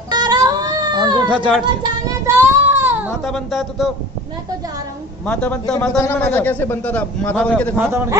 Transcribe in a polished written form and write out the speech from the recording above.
अंगूठा चाट। जाने दो। माता बनता है तू तो। मैं तो जा रहा हूँ। माता बनता, माता नहीं बनेगा। कैसे बनता था? माता बन के दिखा। माता बन के।